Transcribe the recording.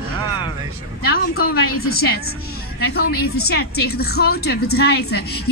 Daarom komen wij in verzet. Wij komen in verzet tegen de grote bedrijven.